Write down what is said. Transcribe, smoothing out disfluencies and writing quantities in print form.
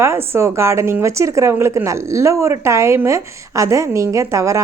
So gardening வச்சுருக்கிறவங்களுக்கு நல்ல ஒரு time, அதை நீங்கள் தவற.